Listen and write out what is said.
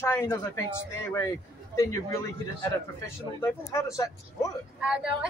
Chain of events there where then you really hit it at a professional level? How does that work? No, I